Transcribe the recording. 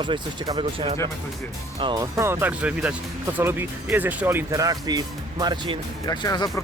Coś ciekawego chciałem. Idziemy coś zjeść. O, no, także widać, kto co lubi. Jest jeszcze All Interactive, Marcin. Ja chciałem.